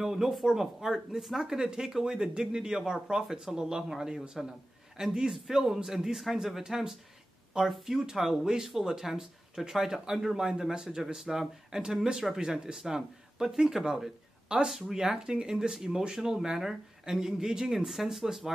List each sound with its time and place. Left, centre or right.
0.0 s a man's voice: centre